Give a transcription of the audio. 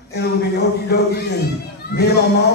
And it'll be okie dokie, and me and my mom.